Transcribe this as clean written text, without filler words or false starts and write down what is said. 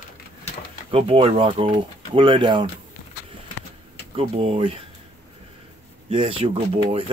Good boy, Rocco. Go lay down. Good boy. Yes, you're a good boy.